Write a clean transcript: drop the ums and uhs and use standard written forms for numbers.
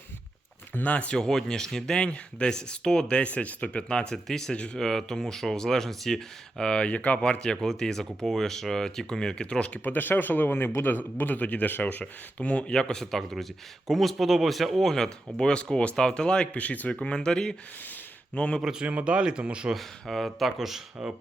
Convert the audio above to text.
На сьогоднішній день десь 110-115 тисяч, тому що в залежності, яка партія, коли ти її закуповуєш, ті комірки. Трошки подешевшили вони, буде тоді дешевше. Тому якось отак, друзі. Кому сподобався огляд, обов'язково ставте лайк, пишіть свої коментарі. Ну а ми працюємо далі, тому що також.